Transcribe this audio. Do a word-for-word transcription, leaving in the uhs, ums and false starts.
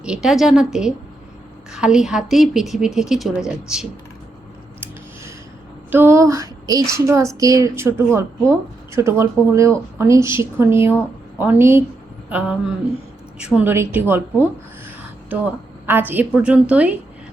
এটা জানাতে খালি হাতেই পৃথিবী থেকে চলে যাচ্ছি। তো এই ছিল আজকের ছোট গল্প। ছোট গল্প হলেও অনেক শিক্ষণীয়, অনেক সুন্দর একটি গল্প। তো আজ এ পর্যন্তই।